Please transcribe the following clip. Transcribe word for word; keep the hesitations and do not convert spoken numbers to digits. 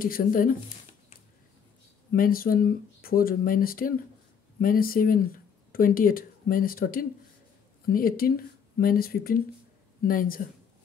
ठिक छ नि त होइन minus one four minus ten minus seven twenty eight minus thirteen अनि eighteen minus fifteen nine छ।